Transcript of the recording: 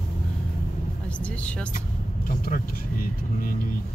А здесь сейчас... Там трактор едет, он меня не видит.